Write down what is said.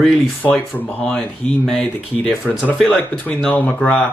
Really fight from behind. He made the key difference. And I feel like between Noel McGrath